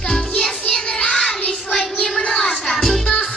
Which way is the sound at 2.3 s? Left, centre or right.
Centre.